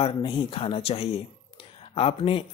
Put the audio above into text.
नहीं खाना चाहिए। आपने।